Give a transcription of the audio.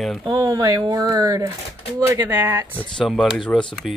Oh my word. Look at that. That's somebody's recipe.